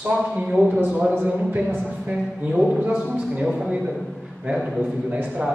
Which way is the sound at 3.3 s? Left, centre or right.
Centre.